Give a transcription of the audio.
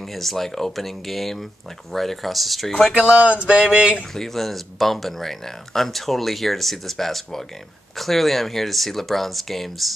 His like opening game, like right across the street. Quicken Loans, baby! Cleveland is bumping right now. I'm totally here to see this basketball game. Clearly I'm here to see LeBron's games.